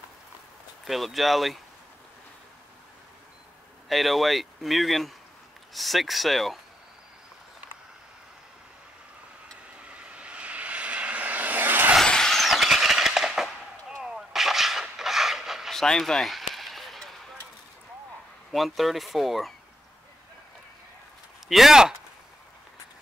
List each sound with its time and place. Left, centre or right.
0.8 s speech: centre
3.9 s speech: centre
9.8 s vehicle: right
12.0 s squeal: centre
14.0 s artillery fire: centre
15.7 s speech: centre
16.3 s a sound: centre
18.5 s speech: centre
21.5 s speech: centre